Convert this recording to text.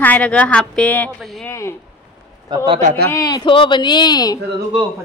ꯍꯥꯏꯔꯒ ꯍꯥꯞꯄꯦ꯫ ꯊꯣꯛꯑꯕꯅꯦ, ꯊꯣꯛꯑꯕꯅꯤ꯫